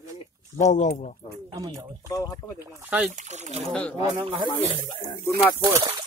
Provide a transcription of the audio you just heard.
ꯕꯥꯎ ꯌꯥꯎꯕ꯭ꯔꯣ? ꯑꯃ ꯌꯥꯎꯋꯦ꯫ ꯀꯣꯟꯅ ꯉꯥꯏꯍꯥꯛ ꯌꯦꯡꯉꯤꯕ꯫ 21꯫